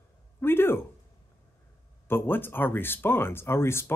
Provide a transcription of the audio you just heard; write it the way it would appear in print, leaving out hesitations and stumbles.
We do. But what's our response? Our response